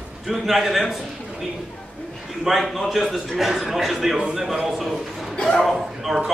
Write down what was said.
Do Ignite events. We invite not just the students and not just the alumni, but also some of our